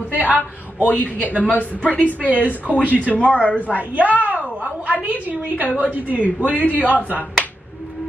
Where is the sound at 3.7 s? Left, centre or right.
Right.